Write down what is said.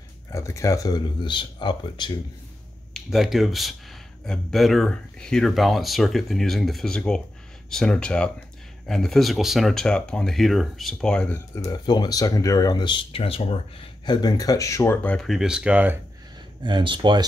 at the cathode of this output tube. That gives a better heater balance circuit than using the physical center tap. And the physical center tap on the heater supply, the filament secondary on this transformer, had been cut short by a previous guy and spliced.